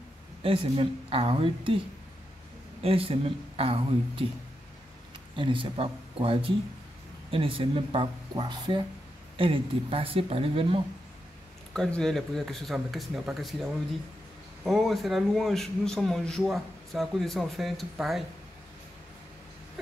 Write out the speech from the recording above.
Elle s'est même arrêtée. Elle s'est même arrêtée. Elle ne sait pas quoi dire. Elle ne sait même pas quoi faire. Elle est dépassée par l'événement. Quand vous allez lui poser la question, mais qu'est-ce qu'il n'y a pas, qu'est-ce qu'il y a, on vous dit, oh, c'est la louange, nous sommes en joie. C'est à cause de ça on fait un truc pareil.